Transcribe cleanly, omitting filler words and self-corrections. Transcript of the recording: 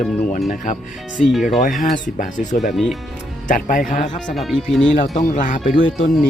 จำนวนนะครับ 450 บาทสวยๆแบบนี้ จัดไปครับสำหรับ EP นี้เราต้องลาไปด้วยต้นนี้